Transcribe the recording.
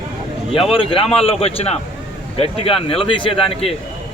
ఎవరు గ్రామాల్లోకి వచ్చినా గట్టిగా నిలదీసేదానికి.